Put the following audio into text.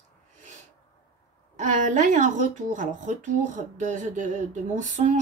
Là, il y a un retour. Alors, retour de mensonge.